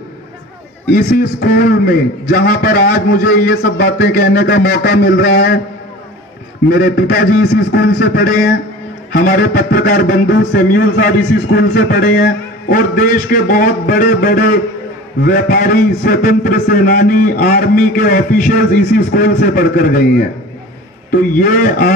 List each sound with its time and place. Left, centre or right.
0.9 s a man's voice: left
6.7 s a man's voice: left
21.4 s a man's voice: left